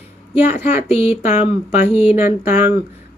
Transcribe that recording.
Yadatītampahīnantaṃ